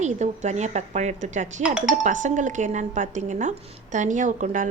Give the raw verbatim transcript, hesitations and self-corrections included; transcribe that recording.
இது தனியாக பேக் பண்ணி எடுத்து வச்சாச்சு. அடுத்தது பசங்களுக்கு என்னென்னு பார்த்தீங்கன்னா தனியாக ஒரு குண்டானில்.